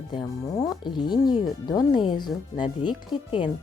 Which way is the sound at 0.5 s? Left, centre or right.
Centre.